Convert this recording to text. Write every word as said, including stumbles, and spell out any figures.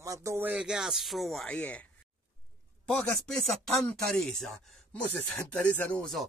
Ma dove cazzo vai, eh? Poca spesa, tanta resa. Mo se tanta resa non lo so.